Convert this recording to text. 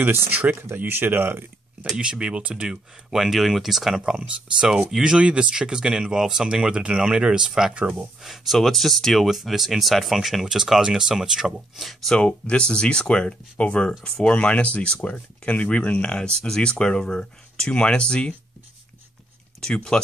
This trick that you should be able to do when dealing with these kind of problems. So usually this trick is going to involve something where the denominator is factorable. So let's just deal with this inside function, which is causing us so much trouble. So this z squared over 4 minus z squared can be rewritten as z squared over 2 minus z, 2 plus